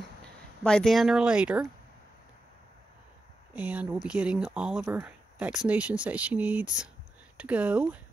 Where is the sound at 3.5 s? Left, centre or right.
Centre.